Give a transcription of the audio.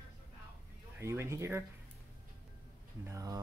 Are you in here? No.